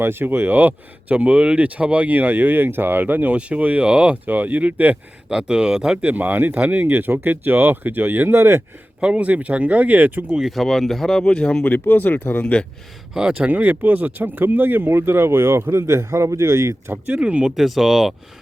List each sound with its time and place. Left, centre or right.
0.0 s speech: right; by 4.2 s centre
4.3 s speech: right
5.3 s speech: centre
6.0 s speech: right
8.3 s speech: right
9.0 s speech: centre
10.3 s speech: centre
11.3 s speech: centre
11.6 s speech: left
13.1 s speech: centre; by 16.9 s right
17.2 s speech: centre
17.6 s speech: centre